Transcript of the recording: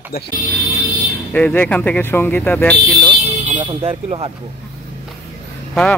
এই যে এখান থেকে সঙ্গীতা 1.5 কিলো। আমরা এখন 1.5 কিলো হাঁটবো। হ্যাঁ।